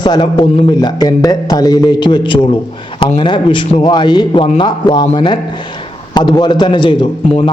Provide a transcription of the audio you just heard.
സ്ഥലം ഒന്നുമില്ല, എന്റെ തലയിലേക്ക് വെച്ചോളൂ. അങ്ങനെ വിഷ്ണുവായി വന്ന വാമനൻ അതുപോലെ തന്നെ ചെയ്തു.